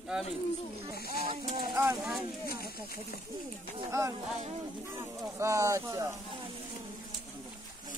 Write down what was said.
Amin. Amin. Fatiha.